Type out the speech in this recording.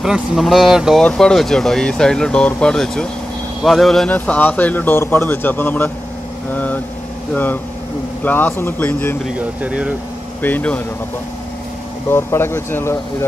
Friends, നമ്മുടെ door pad വെച്ചു കേട്ടോ. ഈ സൈഡിൽ ഡോർ പാഡ് വെച്ചു. അപ്പോൾ അതേപോലെ തന്നെ ആ സൈഡിൽ ഡോർ പാഡ് വെച്ചു. അപ്പോൾ നമ്മുടെ ഗ്ലാസ് ഒന്ന് ക്ലീൻ ചെയ്തുകൊണ്ടിരിക്കുക, ചെറിയൊരു പെയിൻറ്റ് വന്നിട്ടുണ്ട്. അപ്പോൾ ഡോർ പാഡൊക്കെ വെച്ച് നല്ല.